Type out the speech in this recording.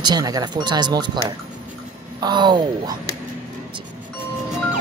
10, I got a 4 times multiplier. Oh!